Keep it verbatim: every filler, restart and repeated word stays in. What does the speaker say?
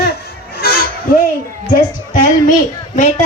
Hey, just tell me matter.